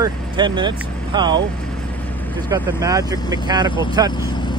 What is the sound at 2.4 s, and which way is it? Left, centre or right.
Speech, centre.